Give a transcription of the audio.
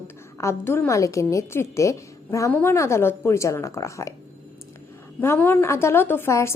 আব্দুল মালেকের নেতৃত্বে ভ্রাম্যমাণ আদালত পরিচালনা করা হয়। ভ্রাম্যমাণ আদালত ও ফায়ার।